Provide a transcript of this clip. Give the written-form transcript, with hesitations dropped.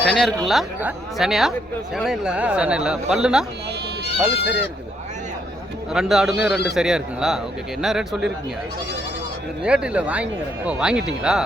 சனியா இருக்குங்களா? சனியா? சென்னை இல்லை. சனை இல்லை. பல்லுனா? பல்லு சரியா இருக்குது. ரெண்டு ஆடுமே ரெண்டு சரியா இருக்குங்களா? ஓகே. என்ன ரேட் சொல்லியிருக்கீங்க? இது ரேட்டு இல்லை, வாங்கிக்கிறேங்க. ஓ, வாங்கிட்டீங்களா?